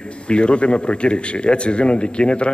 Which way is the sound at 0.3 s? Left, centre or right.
Left.